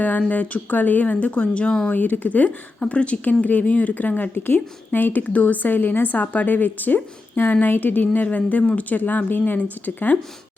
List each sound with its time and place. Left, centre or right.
0.3 s speech: left
1.9 s speech: left